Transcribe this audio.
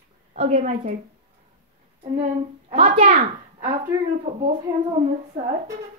Okay, my turn. And then hop down. After, you're going to put both hands on this side.